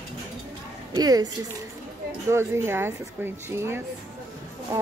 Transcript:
E esses? R$ 12 essas correntinhas.